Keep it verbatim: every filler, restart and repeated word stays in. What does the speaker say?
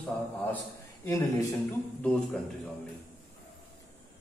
Are asked in relation to those countries only.